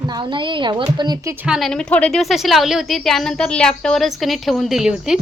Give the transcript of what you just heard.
नाव नाही आहे ह्यावर, पण इतकी छान आहे. आणि मी थोडे दिवस अशी लावली होती, त्यानंतर लॅपटॉपवरच कणी ठेवून दिली होती.